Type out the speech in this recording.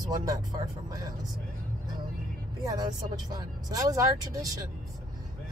One not far from my house. But yeah, that was so much fun. So that was our tradition.